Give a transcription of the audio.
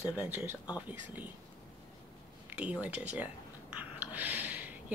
Adventures, obviously. Dean Winchester.